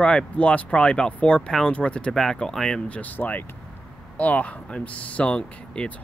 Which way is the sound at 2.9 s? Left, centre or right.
Left.